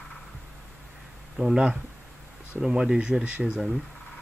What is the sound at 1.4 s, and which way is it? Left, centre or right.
Speech, centre.